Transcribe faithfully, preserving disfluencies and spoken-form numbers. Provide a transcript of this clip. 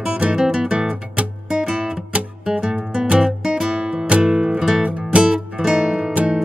(no speech)